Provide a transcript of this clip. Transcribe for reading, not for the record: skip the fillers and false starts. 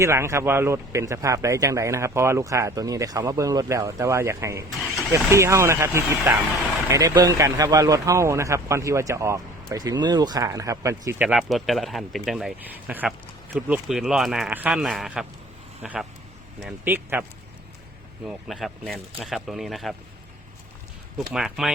ที่หลังครับว่ารถเป็นสภาพใดจังใดนะครับ เพราะว่าลูกค้าตัวนี้ได้เข้ามาเบิ้งรถแล้ว แต่ว่าอยากให้ FC เฮานะครับที่ติดตามให้ได้เบิ้งกันครับว่ารถเฮานะครับก่อนที่ว่าจะออกไปถึงมือลูกค้านะครับก่อนที่จะรับรถแต่ละท่านเป็นจังใดนะครับ ชุดลูกปืนล้อหน้าข้านหน้าครับ นะครับแน่นติ๊กครับ โยกนะครับแน่นนะครับตรงนี้นะครับ ลูกหมากไหม